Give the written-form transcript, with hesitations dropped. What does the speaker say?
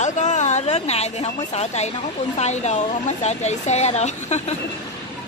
Có rớt này thì không có sợ trầy nón full face đồ, không có sợ trầy xe đồ.